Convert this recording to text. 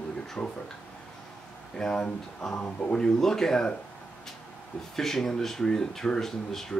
Oligotrophic. And but when you look at the fishing industry, the tourist industry,